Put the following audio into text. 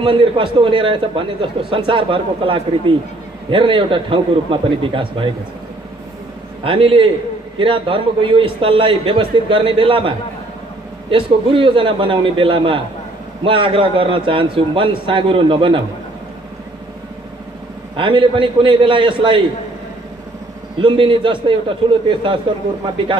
मन्दिर कस्तो हुने रहेछ भन्ने जस्तो संसारभरको कलाकृति हेर्ने एउटा ठाउँको रूपमा पनि विकास भएको छ। हामीले किराँत धर्मको यो स्थललाई व्यवस्थित गर्ने बेलामा, यसको गुरु योजना बनाउने बेलामा म आग्रह गर्न चाहन्छु, मन साँगुरो नबनाऊ। हामीले पनि कुनै बेला यसलाई लुम्बिनी जस्तै एउटा ठुलो तीर्थस्थलको रूपमा विकास।